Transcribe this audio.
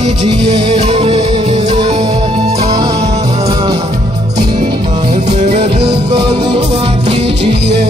कीजिए, मेरे दिल को दुआ कीजिए।